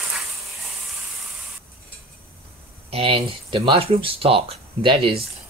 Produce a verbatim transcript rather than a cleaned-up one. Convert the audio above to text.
And the mushroom stock, that is